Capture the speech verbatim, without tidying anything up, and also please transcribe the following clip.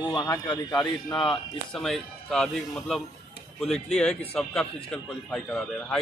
वो वहाँ के अधिकारी इतना इस समय का अधिक मतलब पोलिटली है कि सबका फिजिकल क्वालिफाई करा दे रहा है।